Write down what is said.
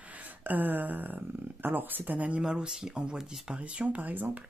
Alors, c'est un animal aussi en voie de disparition, par exemple.